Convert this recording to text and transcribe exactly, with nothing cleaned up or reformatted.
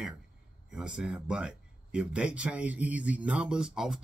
You know what I'm saying? But if they change Eazy numbers off